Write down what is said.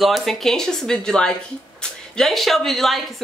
Gostem, que enche esse vídeo de like. Já encheu o vídeo de like?